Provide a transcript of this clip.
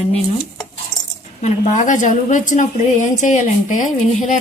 నేను మనకు బాగా జలుబు వచ్చినప్పుడు ఏం చేయాలంటే ఇన్హేలర్.